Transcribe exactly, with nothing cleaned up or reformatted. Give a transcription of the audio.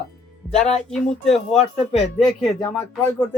যারা ইমুতে হোয়াটসঅ্যাপে দেখে জামা ক্রয় করতে।